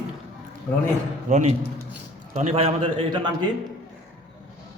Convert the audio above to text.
রনি। রনি, রনি ভাই আমাদের এটার নাম কি?